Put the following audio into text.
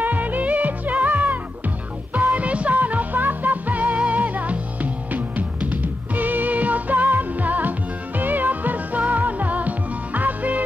Felice, poi mi sono fatta pena. Io donna, io persona.